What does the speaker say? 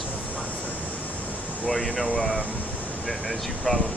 Sponsor. Well, you know, as you probably